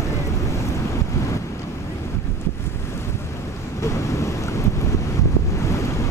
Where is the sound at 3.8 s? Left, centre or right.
Left.